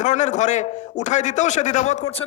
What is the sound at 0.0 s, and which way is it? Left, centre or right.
Speech, left.